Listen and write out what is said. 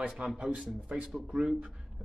Plan posts in the Facebook group.